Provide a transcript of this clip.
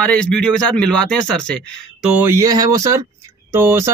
हमारे इस वीडियो के साथ मिलवाते हैं सर से। तो ये है वो सर। तो सर।